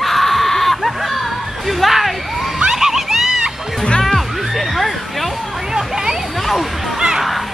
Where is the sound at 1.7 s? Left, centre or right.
Centre.